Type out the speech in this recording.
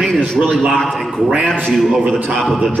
Is really locked and grabs you over the top of the